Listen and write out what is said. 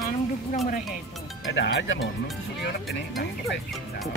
Anu udah pulang mereka itu. Ada aja mau nunggu suri orang ini. Nah, oke.